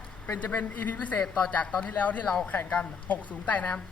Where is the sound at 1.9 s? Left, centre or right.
Left.